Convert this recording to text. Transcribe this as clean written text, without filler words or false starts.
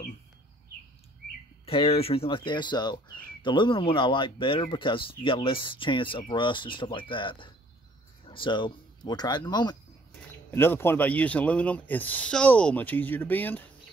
tears or anything like that. So the aluminum one I like better because you got less chance of rust and stuff like that. So we'll try it in a moment. Another point about using aluminum, it's so much easier to bend.